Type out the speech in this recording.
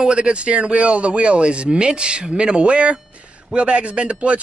With a good steering wheel. The wheel is mint, minimal wear. Wheel bag has been deployed.